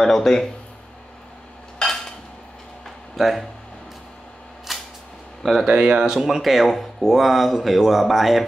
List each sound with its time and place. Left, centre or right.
0.0 s speech: centre
1.8 s dishes: centre
3.2 s speech: centre
4.7 s single-lens reflex camera: centre
5.4 s speech: centre
5.7 s speech: right
5.9 s speech: centre